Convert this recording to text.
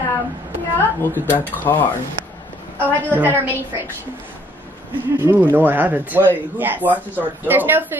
Yeah. Look at that car. Oh, have you looked at our mini fridge? Ooh, no, I haven't. Wait, whose glasses are dope? There's no food.